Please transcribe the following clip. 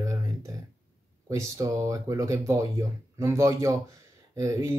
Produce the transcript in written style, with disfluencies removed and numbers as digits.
Veramente. Questo è quello che voglio. Non voglio il